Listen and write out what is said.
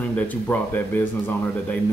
That you brought that business owner that they knew.